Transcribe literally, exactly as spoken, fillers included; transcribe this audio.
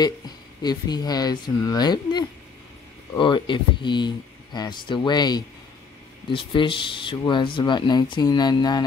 If he has lived or if he passed away. This fish was about nineteen ninety-nine.